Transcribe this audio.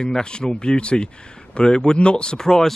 National beauty, but it would not surprise